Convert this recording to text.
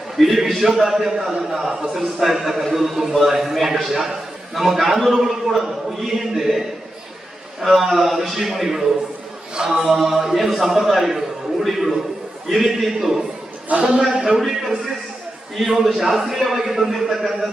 ಇಡೀ ವಿಶ್ವದಾದ್ಯಂತ ಅದನ್ನ ಪಸರಿಸ್ತಾ ಇರ್ತಕ್ಕಂಥದ್ದು ತುಂಬಾ ಹೆಮ್ಮೆಯ ವಿಷಯ. ನಮ್ಮ ಕಾನೂನುಗಳು ಕೂಡ ಈ ಹಿಂದೆ ಋಷಿ ಮುನಿಗಳು, ಏನು ಸಂಪ್ರದಾಯಗಳು, ರೂಢಿಗಳು ಈ ರೀತಿ ಇತ್ತು. ಅದನ್ನ ಕ್ರೋಢೀಕರಿಸಿ ಈ ಒಂದು ಶಾಸ್ತ್ರೀಯವಾಗಿ ತಂದಿರ್ತಕ್ಕಂಥ.